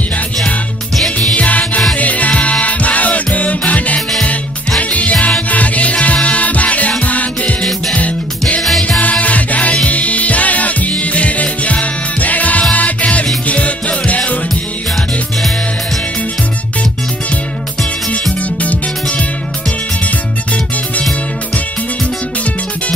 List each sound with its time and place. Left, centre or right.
0.9 s music: centre
1.3 s music: left
18.6 s music: left